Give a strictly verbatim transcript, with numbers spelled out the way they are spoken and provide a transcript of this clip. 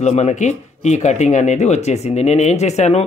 మనకి ఈ కటింగ్ అనేది వచ్చేసింది. నేను ఏం చేశాను?